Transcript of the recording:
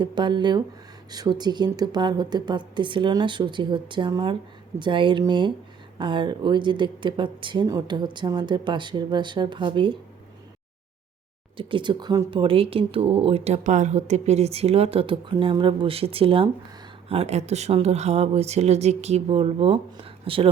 পারলেও সূচি কিন্তু পার হতে পারতেছিল না। সূচি হচ্ছে আমার জায়ের মেয়ে। আর ওই যে দেখতে পাচ্ছেন ওটা হচ্ছে আমাদের পাশের বাসার ভাবি। তো কিছুক্ষণ পরেই কিন্তু ও ওইটা পার হতে পেরেছিল। আর ততক্ষণে আমরা বসেছিলাম। আর এত সুন্দর হাওয়া বইছিল যে কি বলবো আসলে।